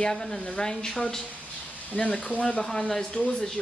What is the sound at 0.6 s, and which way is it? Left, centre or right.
Speech, centre.